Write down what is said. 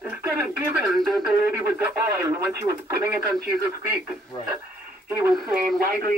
Instead of giving the lady with the oil when she was putting it on Jesus' feet, Right. he was saying, why do